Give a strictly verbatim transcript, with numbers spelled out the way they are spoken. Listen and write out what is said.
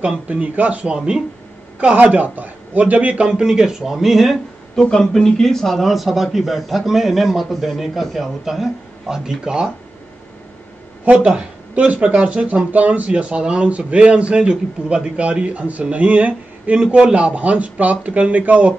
Company का स्वामी कहा जाता है। और जब ये कंपनी के स्वामी हैं तो कंपनी की साधारण सभा की बैठक में इन्हें मत देने का क्या होता है, अधिकार होता है। तो इस प्रकार से समतांश या साधारण अंश वे अंश हैं जो कि पूर्वाधिकारी अंश नहीं है, इनको लाभांश प्राप्त करने का और।